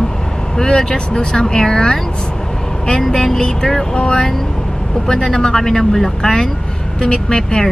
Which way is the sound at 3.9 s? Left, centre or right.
Left.